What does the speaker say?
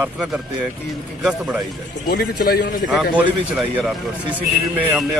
प्रार्थना करते हैं कि इनकी गश्त बढ़ाई जाए। तो गोली भी चलाई उन्होंने? हाँ, गोली भी चलाई है रात को। सीसीटीवी में हमने।